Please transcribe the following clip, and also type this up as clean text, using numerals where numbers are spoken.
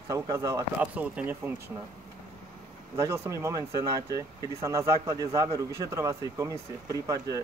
Sa ukázala ako absolútne nefunkčná. Zažil som i moment v Senáte, kedy sa na základe záveru vyšetrovacej komisie v prípade